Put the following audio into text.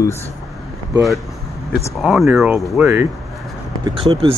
But it's on there all the way. The clip is